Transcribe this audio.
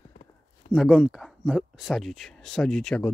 Nagonka, sadzić jagody.